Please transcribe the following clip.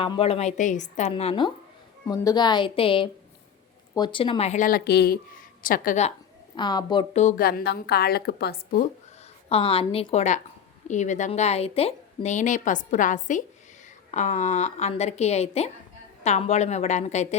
తాంబూలం అయితే ఇస్తున్నాను. ముందుగా అయితే వచ్చిన మహిళలకి చక్కగా బొట్టు, గంధం, కాళ్ళకి పసుపు అన్నీ కూడా ఈ విధంగా అయితే నేనే పసుపు రాసి అందరికీ అయితే తాంబూలం ఇవ్వడానికైతే.